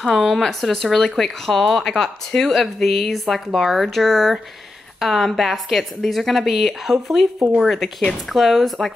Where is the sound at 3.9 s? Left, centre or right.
Centre.